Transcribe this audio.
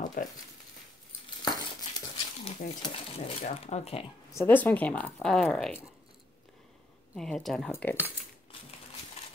Help it. There we go. Okay, so this one came off. All right. I had to unhook it.